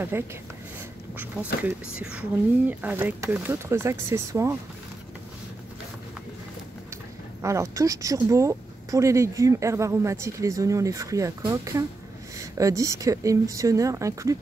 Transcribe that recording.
Avec. Donc je pense que c'est fourni avec d'autres accessoires. Alors, touche turbo pour les légumes, herbes aromatiques, les oignons, les fruits à coque. Disque émulsionneur inclus.